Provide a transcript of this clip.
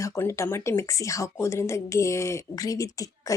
ಹಾಕೊಂಡು ಟಮಾಟೆ ಮಿಕ್ಸಿಗೆ ಹಾಕೋದ್ರಿಂದ ಗ್ರೇವಿ ತಿಕ್ಕಾಗಿ.